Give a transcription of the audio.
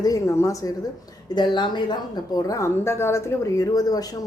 எங்கள் அம்மா செய்கிறது, இது எல்லாமே தான் அங்கே போடுறேன். அந்த காலத்துல ஒரு 20 வருஷம்.